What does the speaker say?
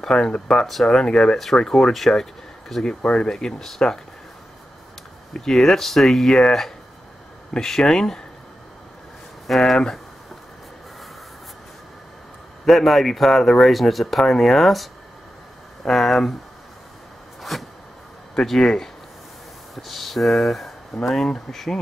Pain in the butt, so I'd only go about 3/4 choke because I get worried about getting stuck. But yeah, that's the machine. That may be part of the reason it's a pain in the ass. But yeah, it's the main machine.